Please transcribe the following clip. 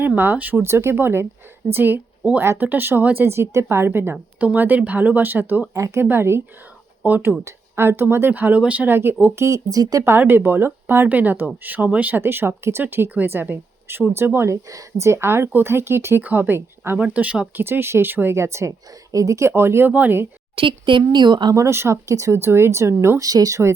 মা সূর্যকে বলেন যে ও এতটা সহজে জিততে পারবে না, তোমাদের ভালোবাসা তো একেবারেই অটুট, আর তোমাদের ভালোবাসার আগে ও কি জিততে পারবে বলো? পারবে না তো, সময়ের সাথে সব কিছু ঠিক হয়ে যাবে। সূর্য বলে যে আর কোথায় কি ঠিক হবে, আমার তো সব কিছুই শেষ হয়ে গেছে। এদিকে অলিও বলে ঠিক তেমনিও আমারও সব কিছু জয়ের জন্য শেষ হয়ে।